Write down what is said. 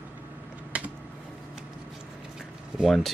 1,